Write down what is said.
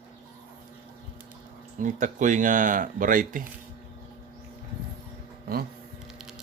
Ni takoy nga variety. Oh.